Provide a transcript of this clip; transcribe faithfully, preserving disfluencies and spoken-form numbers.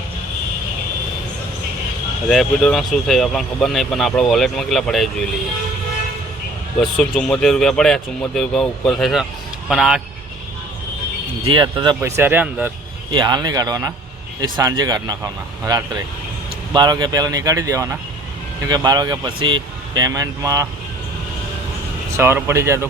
રેપિડોના શું થયું આપણને ખબર નહીં, પણ આપણા વોલેટમાં કેટલા પડ્યા એ જોઈ લઈએ. બસો ચુમ્મોતેર રૂપિયા પડ્યા, ચુમ્મોતેર રૂપિયા ઉપર થાય છે. પણ આ જે અત્યારે પૈસા રહ્યા અંદર એ હાલ નહીં કાઢવાના, એ સાંજે કાઢી નાખવાના. રાત્રે બાર વાગ્યા પહેલાં નીકાળી દેવાના, કેમ કે બાર વાગ્યા પછી પેમેન્ટમાં સવાર પડી જાય તો.